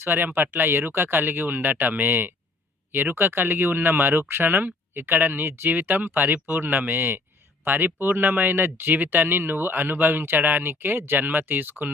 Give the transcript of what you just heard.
ఐశ్వర్యం పట్ల ఎరుక కలిగి ఉండటమే. ఎరుక కలిగి ఉన్న మరుక్షణం ఇక్కడ నీ జీవితం పరిపూర్ణమే. పరిపూర్ణమైన జీవితాన్ని నువ్వు అనుభవించడానికే జన్మ తీసుకున్నావు.